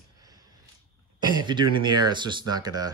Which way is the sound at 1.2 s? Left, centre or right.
Centre.